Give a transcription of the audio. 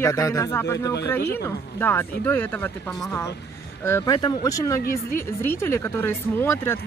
Ехали на Западную Украину, да, и до этого ты помогал. Поэтому очень многие зрители, которые смотрят.